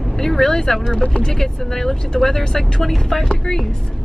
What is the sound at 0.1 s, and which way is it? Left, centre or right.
Speech, centre.